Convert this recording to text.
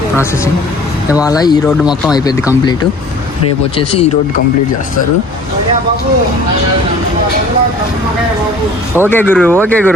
Processing. ఇవాళ ఈ road మొత్తం అయిపోయింది కంప్లీట్. రేపు వచ్చేసి ఈ రోడ్డు కంప్లీట్ చేస్తారు. ఓకే గురు, ఓకే గురు.